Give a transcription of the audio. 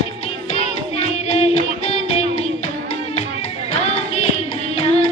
किसी से रहेगा नहीं कम, आगे ही।